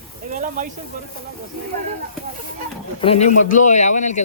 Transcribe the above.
ಇವೆಲ್ಲ ಮೈಸೂರು ಬರುತ್ತಲ್ಲ. ಅಣ್ಣ, ನೀವು ಮೊದಲು ಯಾವನಲ್ಲಿ?